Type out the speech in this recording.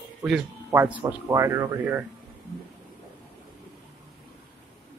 Which is why it's much quieter over here.